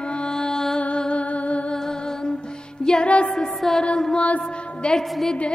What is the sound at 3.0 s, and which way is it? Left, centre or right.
Music, left.